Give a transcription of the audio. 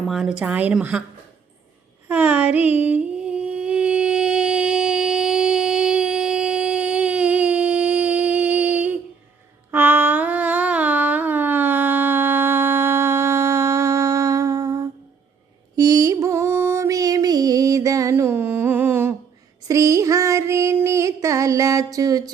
రామానుజాయ నమః. హరి ఆ ఈ భూమి మీదను శ్రీహరిని తలచు.